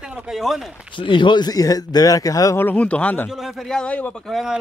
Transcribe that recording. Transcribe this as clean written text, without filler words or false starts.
En los callejones. Hijo, de veras que solo juntos andan. Yo los he feriado a ellos para que vayan a